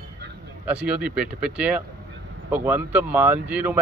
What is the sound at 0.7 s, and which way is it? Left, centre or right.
Speech, centre.